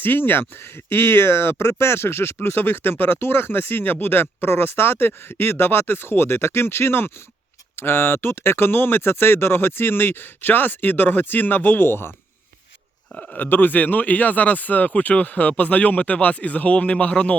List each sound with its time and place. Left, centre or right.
0.0 s speech: left
13.1 s speech: centre
13.4 s speech: left